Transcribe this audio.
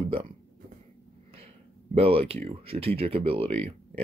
Them. Battle IQ, strategic ability.